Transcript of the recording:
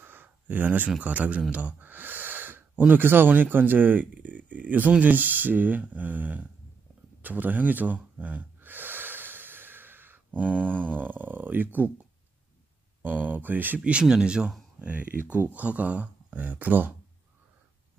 예, 안녕하십니까. 다비드입니다. 오늘 기사 보니까 이제 유승준 씨, 예, 저보다 형이죠. 예. 입국, 거의 20년이죠. 예, 입국 허가, 예, 불허.